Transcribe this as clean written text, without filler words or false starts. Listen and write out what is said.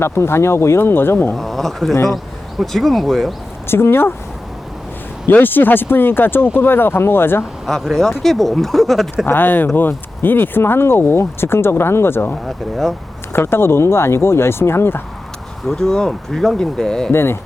납품 다녀오고 이러는 거죠 뭐. 아, 그래요? 네. 그럼 지금은 뭐예요? 지금요? 10시 40분이니까 조금 꿀벌다가 밥 먹어야죠. 아, 그래요? 크게 뭐 없는 것 같아요. 아이, 뭐 일 있으면 하는 거고 즉흥적으로 하는 거죠. 아, 그래요? 그렇다고 노는 거 아니고 열심히 합니다. 요즘 불경기인데 네네.